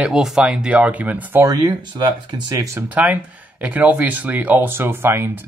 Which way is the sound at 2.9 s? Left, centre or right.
Right.